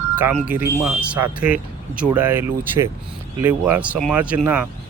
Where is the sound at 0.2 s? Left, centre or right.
Centre.